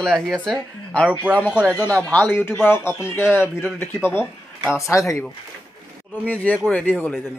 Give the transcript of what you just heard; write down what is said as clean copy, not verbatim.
আহি আছে আৰু পৰামৰ্শত এজন ভাল ইউটিউবাৰক আপোনালোকে ভিডিঅ'টো দেখি পাব, চাই থাকিব। পদুমী জীয়েকো ৰেডি হৈ গ'ল এইজনী।